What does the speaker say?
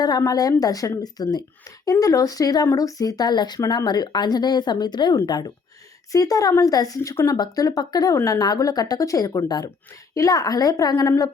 రామాలయం దర్శనమిస్తుంది. ఇందులో శ్రీరాముడు సీత, లక్ష్మణ మరియు ఆంజనేయ సమేతుడై ఉంటాడు. సీతారాములు దర్శించుకున్న భక్తులు పక్కనే ఉన్న నాగుల కట్టకు చేరుకుంటారు. ఇలా ఆలయ ప్రాంగణంలో.